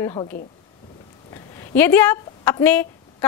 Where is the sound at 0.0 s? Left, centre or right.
Centre.